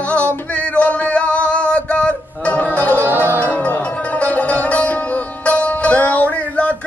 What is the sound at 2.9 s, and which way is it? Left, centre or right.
Music, right.